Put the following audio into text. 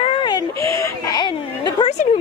And the person who